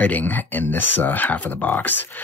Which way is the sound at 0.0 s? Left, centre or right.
Centre.